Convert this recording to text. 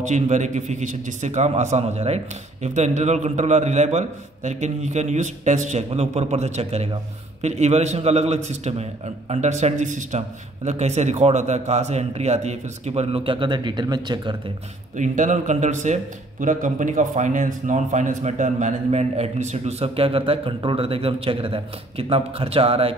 Chain verification, जिससे काम आसान हो जाए, right. If the internal control are reliable then you can use test check, मतलब ऊपर ऊपर से चेक करेगा। फिर इवेल्यूशन का अलग अलग सिस्टम है, understand the system, मतलब कैसे रिकॉर्ड होता है, कहाँ से एंट्री आती है, फिर उसके ऊपर लोग क्या करते हैं, डिटेल में चेक करते हैं। तो इंटरनल कंट्रोल से पूरा कंपनी का finance, non finance matter, management, administrative सब क्या करता है, कंट्रोल रहता है, एकदम चेक रहता है कितना खर्चा आ रहा है।